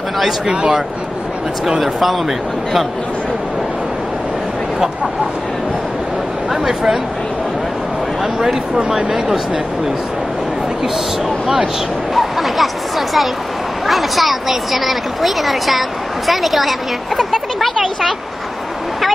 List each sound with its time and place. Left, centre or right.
0.5 s speech: right
1.8 s a woman's voice: centre
8.2 s speech: centre
8.7 s speech: right
11.2 s a woman's voice: centre